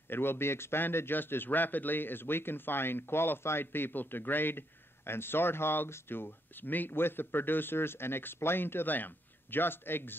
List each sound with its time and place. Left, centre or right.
0.1 s a man's voice: left